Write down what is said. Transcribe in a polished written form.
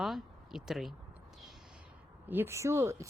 І 3. Якщо